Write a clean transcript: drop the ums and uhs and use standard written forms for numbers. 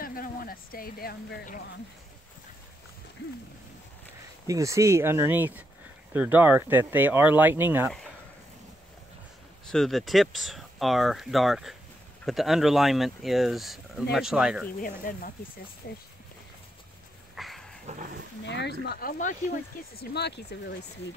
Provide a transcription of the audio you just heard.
Not going to want to stay down very long. You can see underneath they're dark that they are lightening up. So the tips are dark, but the underlinement is much lighter. Maki. We haven't done Maki's sisters. And there's oh, Maki wants kisses. Maki's a really sweet.